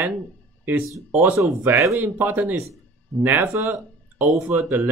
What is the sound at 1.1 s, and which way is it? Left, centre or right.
Speech, right.